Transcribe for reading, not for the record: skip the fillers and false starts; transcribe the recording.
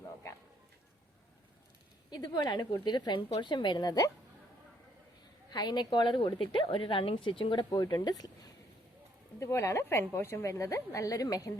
നോക്കാം. ഇതുപോലാണ് കുർത്തിയുടെ front portion വരുന്നത്. High neck collar കൊടുത്തിട്ട് ഒരു റണ്ണിങ് സ്റ്റിച്ചും കൂടെ പോയിട്ടുണ്ട്. ഇതുപോലാണ് ഫ്രണ്ട് പോർഷൻ വരുന്നത്. നല്ലൊരു മെഹന്തി.